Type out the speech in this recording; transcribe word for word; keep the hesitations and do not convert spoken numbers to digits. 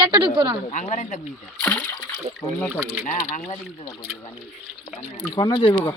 একটা ঢুকতো না। বাংলা থাকবি না, বাংলা দিকে তো থাকবো। ওখানে যাইব।